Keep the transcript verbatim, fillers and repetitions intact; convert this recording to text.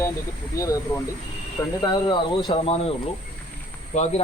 രൂപയ്ക്ക് പുതിയ പേപ്പർ വണ്ടി. ഫ്രണ്ട് ടയർ ഒരു അറുപത് ശതമാനമേ ഉള്ളൂ. ബാക്കി.